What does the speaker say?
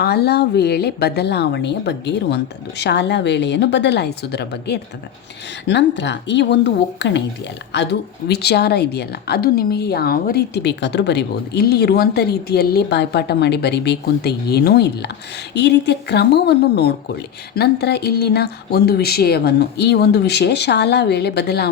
ಶಾಲಾ ವೇಳೆ ಬದಲಾವಣೆಯ ಬಗ್ಗೆ ಇರುವಂಥದ್ದು, ಶಾಲಾ ವೇಳೆಯನ್ನು ಬದಲಾಯಿಸುವುದರ ಬಗ್ಗೆ ಇರ್ತದೆ. ನಂತರ ಈ ಒಂದು ಒಕ್ಕಣೆ ಇದೆಯಲ್ಲ, ಅದು ವಿಚಾರ ಇದೆಯಲ್ಲ, ಅದು ನಿಮಗೆ ಯಾವ ರೀತಿ ಬೇಕಾದರೂ ಬರಿಬೋದು. ಇಲ್ಲಿ ಇರುವಂಥ ರೀತಿಯಲ್ಲೇ ಬಾಯ್ಪಾಠ ಮಾಡಿ ಬರಿಬೇಕು ಅಂತ ಏನೂ ಇಲ್ಲ. ಈ ರೀತಿಯ ಕ್ರಮವನ್ನು ನೋಡಿಕೊಳ್ಳಿ. ನಂತರ ಇಲ್ಲಿನ ಒಂದು ವಿಷಯವನ್ನು, ಈ ಒಂದು ವಿಷಯ ಶಾಲಾ ವೇಳೆ ಬದಲಾವಣೆ.